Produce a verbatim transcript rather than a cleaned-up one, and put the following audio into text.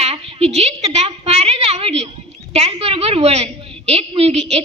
ही जीवित कथा फारच आवडली. त्याचबरोबर वळण, एक मुलगी एक.